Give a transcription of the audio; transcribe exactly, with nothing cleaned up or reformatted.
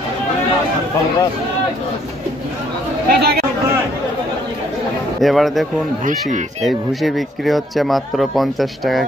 এবার দেখুন ভুসি, এই ভুসি বিক্রি হচ্ছে মাত্র পঞ্চাশ টাকা।